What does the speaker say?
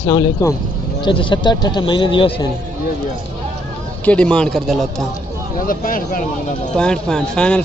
अस्सलाम वालेकुम चाचा, 7-8 महीने दी होसन। जी। के डिमांड करदा लत्तां? 65 65 मंगदा। 65 65 फाइनल।